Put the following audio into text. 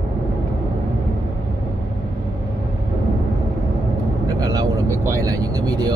Rất là lâu rồi mới quay lại những cái video.